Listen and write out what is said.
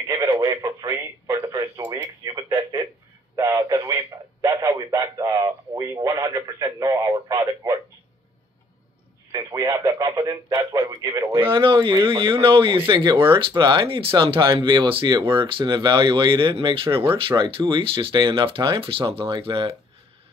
Give it away for free for the first 2 weeks. You could test it because that's how we backed. We 100% know our product works. Since we have that confidence, that's why we give it away. Well, I know you think it works, but I need some time to be able to see it works and evaluate it and make sure it works right. 2 weeks just ain't enough time for something like that.